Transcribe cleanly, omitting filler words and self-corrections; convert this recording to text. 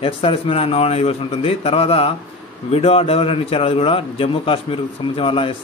Ex service men no అనేది ఇవ్వాల్సి ఉంటుంది. తర్వాత విడో డైవర్స్ అని ఇచ్చారు, అది కూడా జమ్మూ కాశ్మీర్కి సంబంధించిన వాళ్ళ.